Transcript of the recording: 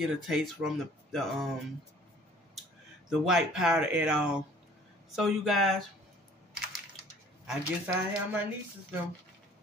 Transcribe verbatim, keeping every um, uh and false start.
Get a taste from the, the um the white powder at all. So you guys, I guess I have my nieces them.